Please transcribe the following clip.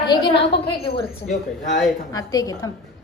हे घे ना, हे घे वरचं. घेऊ काय? हा, आहे, थांब. हा, ते घे, थांब.